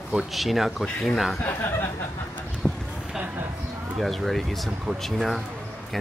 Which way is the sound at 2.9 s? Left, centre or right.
Centre.